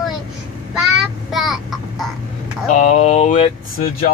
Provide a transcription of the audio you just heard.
Papa. Oh, it's a jolly.